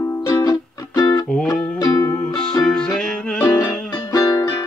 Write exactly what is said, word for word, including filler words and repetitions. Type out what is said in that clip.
Oh, Susanna.